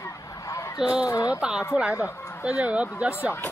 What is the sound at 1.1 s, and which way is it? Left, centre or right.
Speech, left.